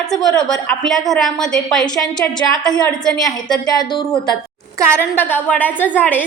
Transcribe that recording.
त्याचबरोबर आपल्या घरामध्ये पैशांच्या ज्या काही अडचणी आहेत तर त्या दूर होतात. कारण बघा, वडाचं झाड हे.